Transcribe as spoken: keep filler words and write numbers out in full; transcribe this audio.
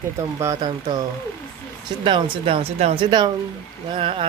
Itong batang to. Sit down, sit down, sit down, sit down. Na.